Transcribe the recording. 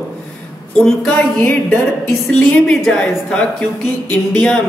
उनका ये डर इसलिए भी जायज था क्योंकि इंडिया।